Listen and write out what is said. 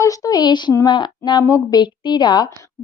সমস্ত এস নামক ব্যক্তিরা।